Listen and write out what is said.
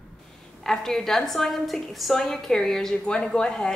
After you're done sewing your carriers, you're going to go ahead